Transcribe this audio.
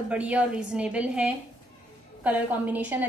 बढ़िया और रीजनेबल है। Colour combination.